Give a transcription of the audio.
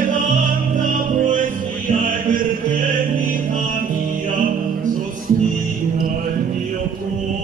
Tanta poesia e per te vita mia sospira il mio cuore.